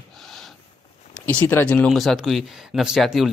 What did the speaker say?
इसी तरह जिन लोगों के साथ कोई नफ्सियाती।